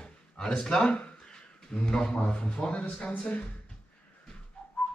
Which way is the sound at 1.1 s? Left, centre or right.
Centre.